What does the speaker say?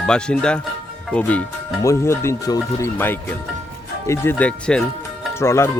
বাসিন্দা কবি মহিউদ্দিন চৌধুরী মাইকেল। এই যে দেখছেন ট্রলার।